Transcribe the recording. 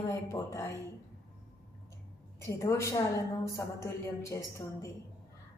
మాయమైపోతాయి. త్రిదోషాలను సమతుల్యం చేస్తుంది.